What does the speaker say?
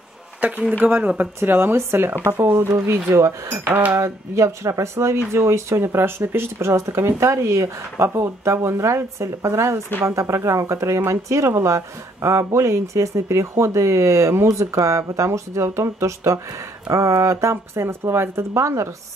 Так я не договорила, потеряла мысль по поводу видео. Я вчера просила видео и сегодня прошу, напишите, пожалуйста, комментарии по поводу того, понравилась ли вам та программа, которую я монтировала, более интересные переходы, музыка, потому что дело в том, что там постоянно всплывает этот баннер.